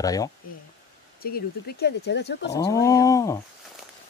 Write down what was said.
알아요? 예. 저기 루드베키아인데 제가 저 꽃을 좋아해요.